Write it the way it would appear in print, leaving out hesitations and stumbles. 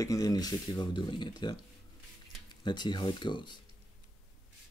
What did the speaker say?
Taking the initiative of doing it, yeah. Let's see how it goes.